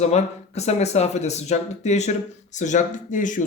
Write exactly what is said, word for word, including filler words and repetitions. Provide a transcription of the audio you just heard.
Zaman kısa mesafede sıcaklık değişir. Sıcaklık değişiyor.